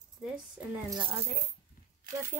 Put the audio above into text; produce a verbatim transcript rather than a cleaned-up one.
This and then the other. So if you